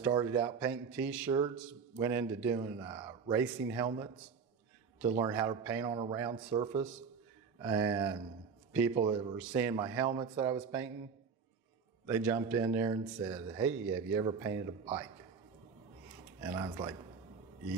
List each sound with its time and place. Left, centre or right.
0.0 s a man's voice: centre
5.1 s a man's voice: centre
12.1 s a man's voice: centre
16.4 s a man's voice: centre